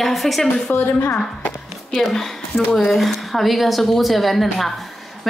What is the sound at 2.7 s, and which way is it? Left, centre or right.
Speech, centre.